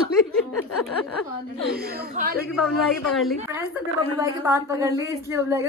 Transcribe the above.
ली, क्योंकि बबलू भाई की पकड़ ली। फ्रेंड्स, हमने बबलू भाई की बात पकड़ ली, इसलिए बबलू भाई।